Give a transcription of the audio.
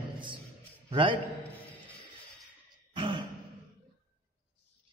Right?